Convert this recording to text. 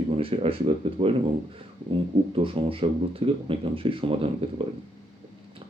গণেশের আশীর্বাদ পেতে পারেন এবং উক্ত সমস্যাগুলোর থেকে অনেকাংশেই সমাধান পেতে পারেন।